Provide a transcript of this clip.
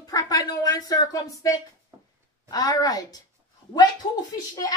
Proper now and circumspect. Alright. Where two fish deh